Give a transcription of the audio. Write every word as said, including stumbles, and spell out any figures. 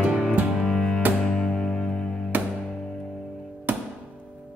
(no speech)